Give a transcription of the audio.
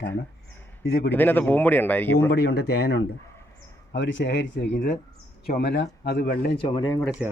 ആണ് ഇത്. ഇതിനകത്ത് പൂമ്പൊടി ഉണ്ടായിരിക്കും. പൂമ്പൊടിയുണ്ട്, തേനുണ്ട്. അവർ ശേഖരിച്ച് വയ്ക്കും. ഇത് ചുമല, അത് വെള്ളയും ചുമലയും കൂടെ ചേർത്ത്.